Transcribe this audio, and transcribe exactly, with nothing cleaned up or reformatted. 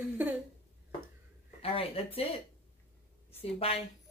All right, that's it. Say bye.